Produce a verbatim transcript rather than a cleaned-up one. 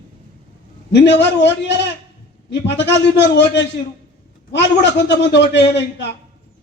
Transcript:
నిన్నెవరు ఓటియలే, నీ పథకాలు తిన్నోరు ఓటేసిరు, వాళ్ళు కూడా కొంతమంది ఓటేయలే ఇంకా.